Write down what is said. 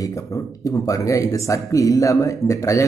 அப்புறம் இப்போ பாருங்கள், இந்த சர்க்கிள் இல்லாமல் இந்த ட்ரையாங்கிள்.